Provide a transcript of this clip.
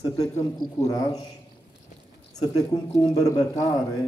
Să plecăm cu curaj, să plecăm cu îmbărbătare.